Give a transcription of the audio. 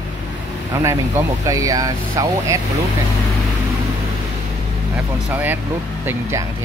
Hôm nay mình có một cây 6S Plus này, iPhone 6s Plus, tình trạng thì